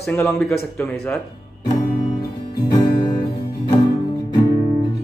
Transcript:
सिंग along भी कर सकते हो मेरे साथ।